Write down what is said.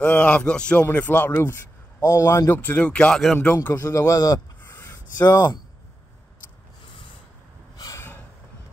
I've got so many flat roofs all lined up to do, can't get them done because of the weather. So,